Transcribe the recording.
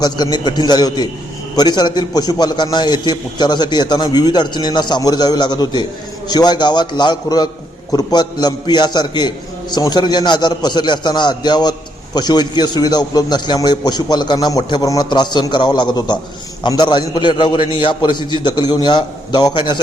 करणे कठीण झाले होते. परिसरातील पशुपालकांना येथे उपचारासाठी येताना विविध अडचणींना सामोरे जावे लागत होते. शिवाय गावात लाळ खुरपत, लंपी यासारखे संसर्गजन्य आजार पसरले असताना अद्ययावत पशुवैद्यकीय सुविधा उपलब्ध नसल्यामुळे पशुपालकांना मोठ्या प्रमाणात त्रास सहन करावा लागत होता. आमदार राजेंद्र पाटील यड्रावकर यांनी या परिस्थितीची दखल घेऊन या दवाखान्यासाठी.